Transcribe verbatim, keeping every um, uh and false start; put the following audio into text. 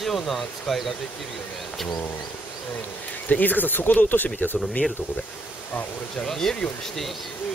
じような扱いができるよね。うん。で、飯塚さん、そこで落としてみてよ、その見えるとこで。あ、俺じゃあ見えるようにしていい？